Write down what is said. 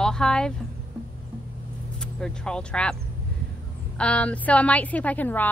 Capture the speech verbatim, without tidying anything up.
Hive or trawl trap. Um, so I might see if I can rob.